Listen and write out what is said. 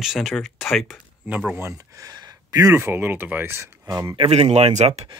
Center type number 1. Beautiful little device. Everything lines up.